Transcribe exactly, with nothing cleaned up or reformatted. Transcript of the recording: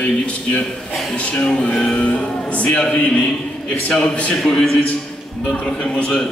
Licznie się zjawili. I chciałoby się powiedzieć, no trochę może.